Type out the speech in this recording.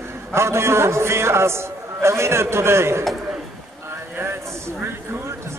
How do you feel as a winner today? Yeah, it's really good.